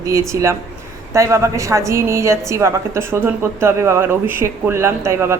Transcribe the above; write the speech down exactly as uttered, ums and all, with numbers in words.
দিয়েছিলাম। তাই বাবাকে সাজিয়ে নিয়ে যাচ্ছি। বাবাকে তো শোধন করতে হবে, বাবার অভিষেক করলাম, তাই বাবা।